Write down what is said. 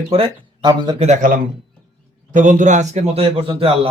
করে আপনাদেরকে দেখালাম। তো বন্ধুরা, আজকের মতো এ পর্যন্ত। আল্লাহ।